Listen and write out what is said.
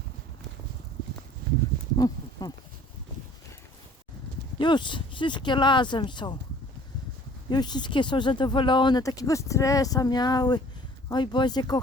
Już wszystkie razem są. Już wszystkie są zadowolone. Takiego stresa miały. Oj Boże, kochany.